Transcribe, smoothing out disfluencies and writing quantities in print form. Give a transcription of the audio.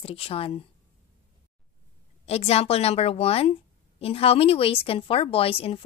Restriction. Example number 1. In how many ways can 4 boys and